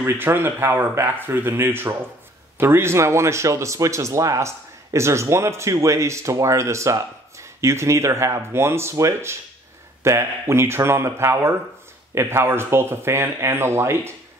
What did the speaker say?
Return the power back through the neutral. The reason I want to show the switches last is there's one of two ways to wire this up. You can either have one switch that when you turn on the power, it powers both the fan and the light.